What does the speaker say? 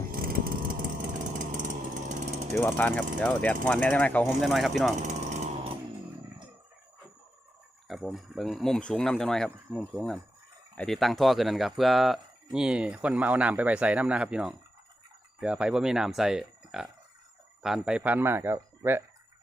ถือว่าผ่านครับเดี๋ยวแดดฮ้อนแน่จังหน่อยเขาห่มจังหน่อยครับพี่น้อง ครับผมเบิ่งมุมสูงน้ำจังหน่อยครับมุมสูงน้ำไอ้ที่ตั้งท่อขึ้นนั่นครับเพื่อนี่คนมาเอาน้ำไปใส่น้ำนะครับพี่น้อง เพื่อไผบ่มีน้ำใส่ก็ ผ่านไปผ่านมาก็แวะ